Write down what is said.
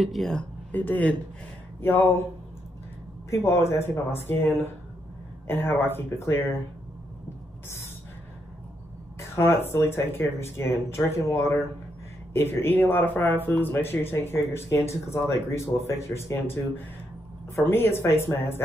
Yeah, it did. Y'all, people always ask me about my skin and how do I keep it clear. Constantly take care of your skin. Drinking water. If you're eating a lot of fried foods, make sure you take care of your skin too, because all that grease will affect your skin too. For me, it's face mask.